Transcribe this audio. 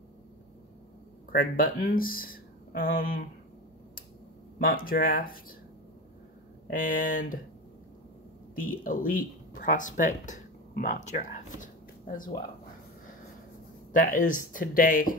Craig Button's mock draft, and the Elite Prospect mock draft as well. That is today.